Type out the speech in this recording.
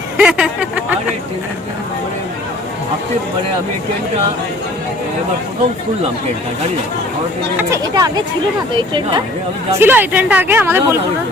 আরে ট্রেনের জন্য মানে ভাবতে, মানে আমি এই ট্রেনটা এবার প্রথম শুনলাম, ট্রেনটা জানি না হাওড়া ট্রেনে। আচ্ছা, এটা আগে ছিল না তো এই ট্রেনটা? না, আমি জানি। ছিল এই ট্রেনটা আগে আমাদের বোলপুরে?